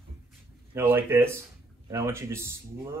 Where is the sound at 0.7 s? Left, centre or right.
Centre.